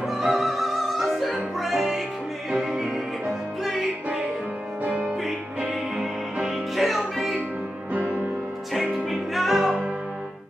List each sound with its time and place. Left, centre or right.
0.2 s opera: centre
1.6 s music: centre
4.8 s music: right
5.9 s music: centre
7.9 s music: right
9.1 s music: centre